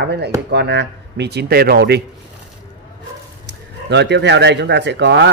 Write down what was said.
Với lại cái con Mi 9T Pro đi. Rồi tiếp theo đây chúng ta sẽ có.